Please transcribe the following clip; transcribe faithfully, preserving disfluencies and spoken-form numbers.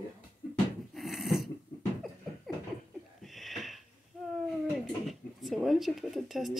Alrighty. So why don't you put the test